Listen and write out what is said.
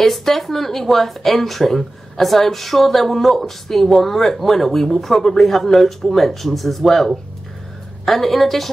It's definitely worth entering, as I am sure there will not just be one winner, we will probably have notable mentions as well. And in addition